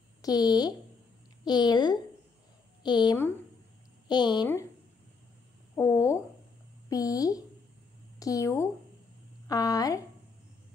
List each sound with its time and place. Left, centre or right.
0.2 s speech: centre
5.8 s speech: centre